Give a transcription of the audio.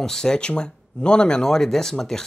Sétima, nona menor e 13ª.